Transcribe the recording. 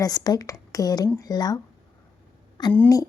Respect, caring, love అన్నీ.